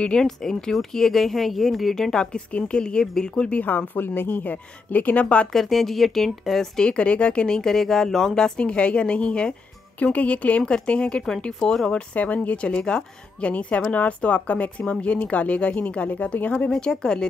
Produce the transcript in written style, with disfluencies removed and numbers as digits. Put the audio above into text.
Ingredients include किए गए हैं। ये इंग्रेडिएंट आपकी स्किन के लिए बिल्कुल भी हार्मफुल नहीं है। लेकिन अब बात करते हैं जी ये टिंट स्टे करेगा कि नहीं करेगा, लॉन्ग लास्टिंग है या नहीं है, क्योंकि ये क्लेम करते हैं कि 24/7 ये चलेगा, यानी 7 आवर्स तो आपका मैक्सिमम ये निकालेगा ही निकालेगा। तो यहाँ पे मैं चेक कर लेती।